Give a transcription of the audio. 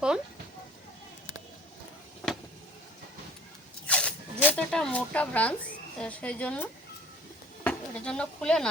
এখন যেহেতু এটা মোটা ব্রাঞ্চ, তো সেই জন্য এটার জন্য খুলে না।